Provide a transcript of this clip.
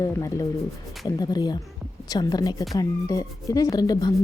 നല്ലൊരു എന്താ പറയുക, ചന്ദ്രനെയൊക്കെ കണ്ട് ഇത് ചന്ദ്രന്റെ ഭംഗി.